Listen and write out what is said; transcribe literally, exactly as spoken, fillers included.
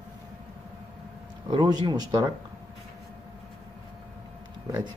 Rho g مشترك، يبقى.